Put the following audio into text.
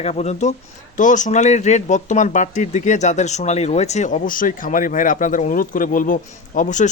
টাকা পর্যন্ত। তো সোনালির রেট বর্তমান বাড়তির দিকে। যাদের সোনালি রয়েছে অবশ্যই খামারি ভাইরা আপনাদের অনুরোধ করে বলবো, অবশ্যই।